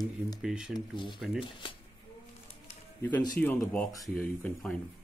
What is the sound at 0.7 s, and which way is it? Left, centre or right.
Speech, left.